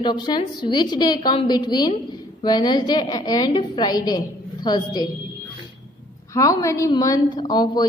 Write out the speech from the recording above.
Options. Which day come between Wednesday and Friday? Thursday. How many months of a